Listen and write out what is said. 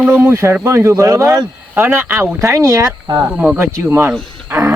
હું સરપંચ છું, બરોબર? અને આ ઉઠાય ને યાર, મગજ ચીવ મારું.